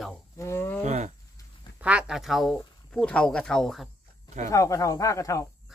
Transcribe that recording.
ยว พระกะเฒ่า ผู้เฒ่ากะเฒ่าครับ ครับ ผู้เฒ่ากะเฒ่า พระกะเฒ่า ค